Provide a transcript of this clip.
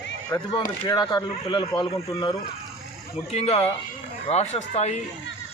ప్రతిభావంత క్రీడాకారులు పిల్లలు పాల్గొంటున్నారు. ముఖ్యంగా రాష్ట్ర స్థాయి.